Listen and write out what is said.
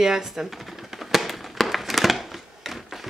Ja jestem.